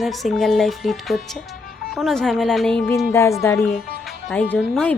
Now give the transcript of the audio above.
Single life lead করছে, কোনো ঝামেলা নেই, বিন্দাস দাঁড়িয়ে। তাই জন্যই।